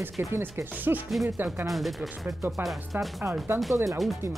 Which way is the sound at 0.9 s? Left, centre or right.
Right.